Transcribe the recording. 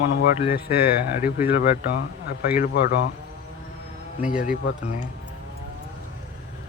మనం బాటిల్ చేస్తే అడిగి ఫ్రిడ్జ్లో పెట్టడం, అవి పగిలిపోవడం అన్నీ జరిగిపోతున్నాయి.